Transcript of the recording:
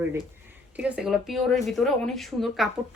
ঠিক আছে, এগুলো পিওরের ভিতরে অনেক সুন্দর কাপড়টা।